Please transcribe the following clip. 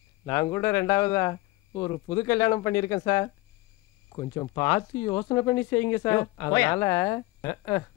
நான் கூட ரெண்டாவதா ஒரு புது கல்யாணம் பண்ணியிருக்கேன் சார். கொஞ்சம் பார்த்து யோசனை பண்ணி செய்யுங்க சார். அதனால.